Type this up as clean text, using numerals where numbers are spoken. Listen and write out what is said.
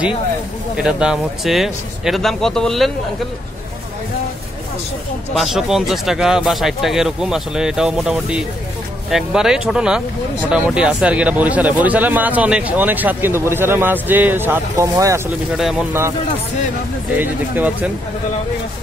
এটার দাম হচ্ছে, এটার দাম কত বললেন আঙ্কেল? 550 টাকা বা 60 টাকা এরকম। আসলে এটাও মোটামুটি একবারেই ছোট না, মোটামুটি আছে আর কি। এটা বরিশালে, বরিশালের মাছ অনেক অনেক স্বাদ, কিন্তু বরিশালের মাছ যে স্বাদ কম হয় আসলে বিষয়টা এমন না। এই যে দেখতে পাচ্ছেন।